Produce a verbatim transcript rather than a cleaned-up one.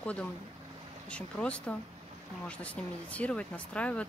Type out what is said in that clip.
Кодом очень просто, можно с ним медитировать, настраиваться.